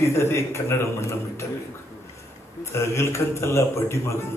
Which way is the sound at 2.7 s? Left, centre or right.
Left.